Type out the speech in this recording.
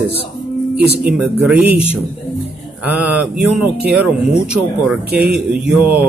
Is immigration. Yo no quiero mucho porque yo.